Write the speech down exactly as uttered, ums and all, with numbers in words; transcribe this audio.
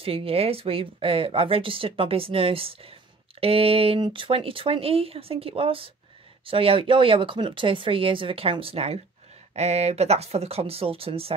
Few years. We uh, I registered my business in twenty twenty, I think it was. So yeah, oh yeah, we're coming up to three years of accounts now. Uh, but that's for the consultancy.